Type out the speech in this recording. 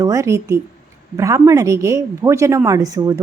ರೀತಿ: ಬ್ರಾಹ್ಮಣರಿಗೆ ಭೋಜನ ಮಾಡಿಸುವುದು.